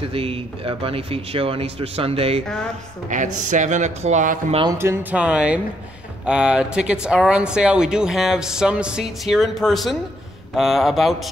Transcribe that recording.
To the Bunny Feet show on Easter Sunday. Absolutely. At 7 o'clock Mountain Time. Tickets are on sale. We do have some seats here in person, about